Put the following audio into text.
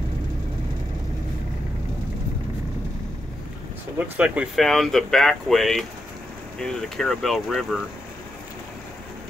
So it looks like we found the back way into the Caribel River.